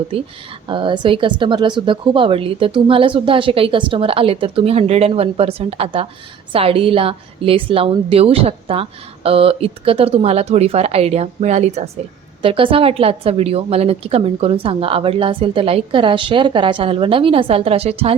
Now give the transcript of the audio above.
होती. सो ही कस्टमरलासुद्धा खूप आवडली. तर तुम्हालासुद्धा असे काही कस्टमर आले तर तुम्ही 101% आता साडीला लेस लावून देऊ शकता. इतकं तर तुम्हाला थोडीफार आयडिया मिळालीच असेल. तर कसा वाटला आजचा व्हिडिओ मला नक्की कमेंट करून सांगा. आवडला असेल तर लाईक करा, शेअर करा. चॅनलवर नवीन असाल तर असे छान.